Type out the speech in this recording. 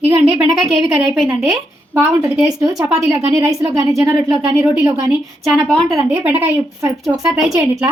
ఇగండి బెండకాయ KV curry అయిపోయిందండి. బాగుంటుంది టేస్ట్. చపాతీలో కానీ, రైస్లో కానీ, జొన్న రొట్టెలో కానీ, రోటీలో కానీ చాలా బాగుంటుందండి బెండకాయ. ఒకసారి ట్రై చేయండి ఇట్లా.